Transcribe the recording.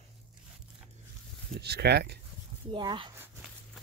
Did it just crack? Yeah.